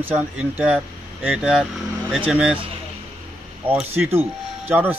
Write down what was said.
इंटैप, एटैप, HMS और C2 चारों।